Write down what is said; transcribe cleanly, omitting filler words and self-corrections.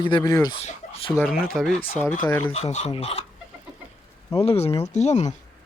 Gidebiliyoruz. Sularını tabi sabit ayarladıktan sonra. Ne oldu kızım, yumurtlayacak mı?